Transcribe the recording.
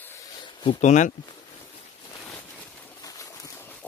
ปลูกตรงนั้น